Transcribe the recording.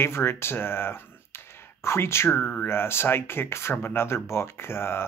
Favorite creature sidekick from another book.